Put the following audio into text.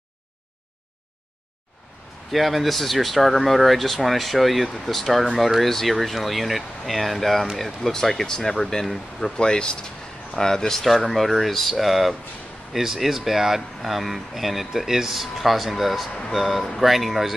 Gavin, this is your starter motor. I just want to show you that the starter motor is the original unit, and it looks like it's never been replaced. This starter motor is bad, and it is causing the grinding noise.